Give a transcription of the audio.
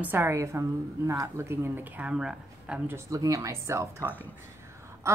I'm sorry if I'm not looking in the camera. I'm just looking at myself talking.